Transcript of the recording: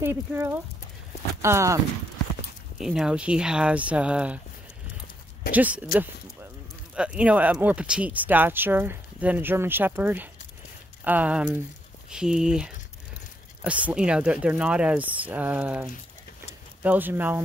Baby girl. You know, he has just the, you know, a more petite stature than a German Shepherd. You know, they're not as, Belgian